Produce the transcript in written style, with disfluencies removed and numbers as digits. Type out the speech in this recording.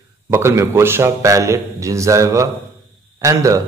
Buccal mucosa, palate, gingiva, and the